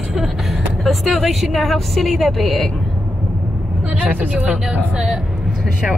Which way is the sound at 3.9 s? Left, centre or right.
Right.